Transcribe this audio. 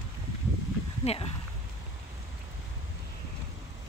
เนี่ย